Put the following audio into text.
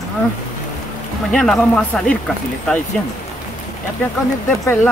Ah, mañana vamos a salir, casi le está diciendo. Ya pienso ir de.